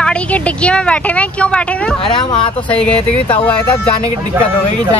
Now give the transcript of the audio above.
गाड़ी की डिग्गी में बैठे हुए हैं, क्यों बैठे हुए हो? अरे हम वहाँ तो सही गए थे कि ताऊ आया था, अब जाने की दिक्कत हो गई।